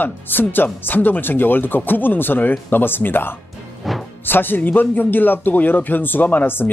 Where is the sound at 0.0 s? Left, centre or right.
Left.